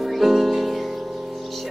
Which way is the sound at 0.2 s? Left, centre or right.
Centre.